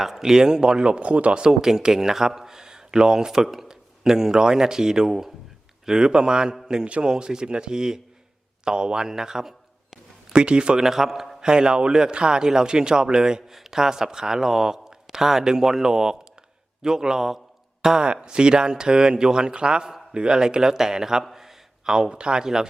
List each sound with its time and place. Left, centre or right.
0.0 s a man's voice: centre; by 1.4 s right
1.4 s a man's voice: centre; by 7.1 s right
7.1 s a man's voice: centre
10.3 s a man's voice: right
10.8 s a man's voice: centre
21.2 s a sound: centre